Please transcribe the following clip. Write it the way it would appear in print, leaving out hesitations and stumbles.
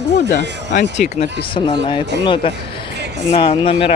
Года. Антик написано на этом. Но это на номера.